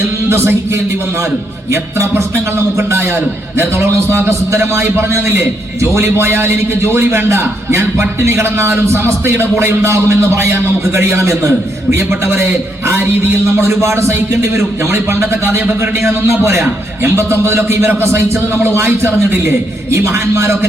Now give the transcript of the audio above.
എന്ത് സഹിക്കേണ്ടി വന്നാലും, എത്ര പ്രശ്നങ്ങൾ നമുക്കുണ്ടായാലും, നേരത്തെ ഉസ്താദ് സുന്ദരമായി പറഞ്ഞില്ലേ, ജോലി പോയാൽ എനിക്ക് ജോലി വേണ്ട, ഞാൻ പട്ടിണി കിടന്നാലും സമസ്തയുടെ കൂടെ ഉണ്ടാകുമെന്ന് പറയാൻ നമുക്ക് കഴിയണമെന്ന്. പ്രിയപ്പെട്ടവരെ, ആ രീതിയിൽ നമ്മൾ ഒരുപാട് സഹിക്കേണ്ടി വരും. നമ്മൾ ഈ പണ്ടത്തെ കഥയൊക്കെ കേട്ടിങ്ങനെ നിന്നാ പോരാ. 89-ലൊക്കെ ഇവരൊക്കെ സഹിച്ചത് നമ്മൾ വായിച്ചറിഞ്ഞിട്ടില്ലേ? ഈ മഹാന്മാരൊക്കെ.